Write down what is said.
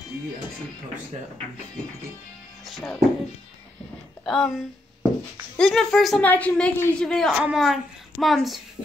You actually post that on YouTube. Shut up, dude. This is my first time actually making a YouTube video. I'm on mom's.